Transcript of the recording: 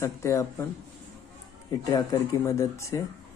सकते हैं अपन ये ट्रैकर की मदद से।